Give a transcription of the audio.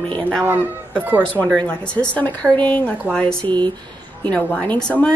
Me. And now I'm, of course, wondering, like, is his stomach hurting? Like, why is he, you know, whining so much?